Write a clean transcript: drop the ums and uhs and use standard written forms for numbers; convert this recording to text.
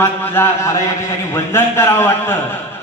मला या ठिकाणी वंदन करावं वाटतं.